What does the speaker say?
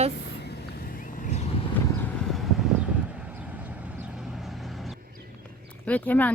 Evet, hemen.